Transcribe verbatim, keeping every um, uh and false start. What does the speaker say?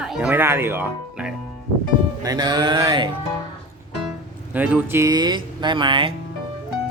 ยังไม่ได้เลยเหรอ ไหน ไหนเนย เนยดูจีได้ไหม